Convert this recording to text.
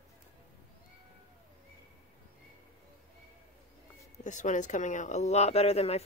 This one is coming out a lot better than my